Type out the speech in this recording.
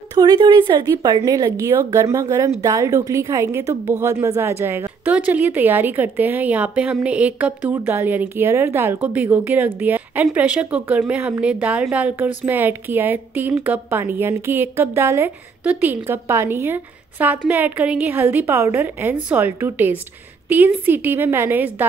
थोड़ी थोड़ी सर्दी पड़ने लगी है और गर्मा गर्म दाल ढोकली खाएंगे तो बहुत मज़ा आ जाएगा। तो चलिए तैयारी करते हैं। यहाँ पे हमने 1 कप तूर दाल यानी कि अरहर दाल को भिगो के रख दिया है and pressure cooker में हमने दाल डालकर उसमें ऐड किया है 3 कप पानी, यानी कि 1 कप दाल है तो 3 कप पानी है। साथ में ऐड करेंगे हल्दी powder and salt to taste. 3 सीटी में मैंने इस दाल